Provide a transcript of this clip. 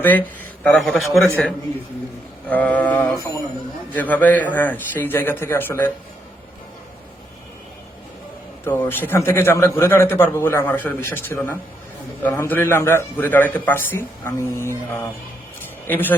তারা হতাশ করেছে যেভাবে, হ্যাঁ, সেই জায়গা থেকে আসলে তো সেখান থেকে যে আমরা ঘুরে দাঁড়াতে পারবো বলে আমার আসলে বিশ্বাস ছিল না। তো আলহামদুলিল্লাহ আমরা ঘুরে দাঁড়াতে পারছি। আমি এই বিষয়ে।